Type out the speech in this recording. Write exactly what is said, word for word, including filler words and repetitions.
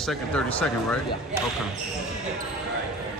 Second, thirty second, right? Yeah. Okay.